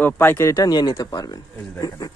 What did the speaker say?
পাইকারিটা নিয়ে নিতে পারবেন। এই যে দেখেন।